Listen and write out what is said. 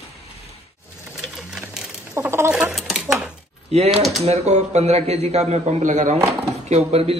ये मेरे को 15 kg का मैं पंप लगा रहा हूँ, इसके ऊपर भी।